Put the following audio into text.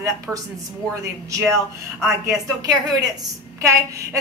That person's worthy of jail, I guess. Don't care who it is, okay?